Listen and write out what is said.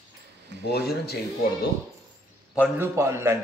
భోజనం చేయకూడదు, పండ్లు పాలు లాంటి.